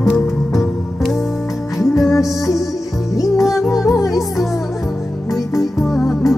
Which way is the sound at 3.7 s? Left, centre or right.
Left.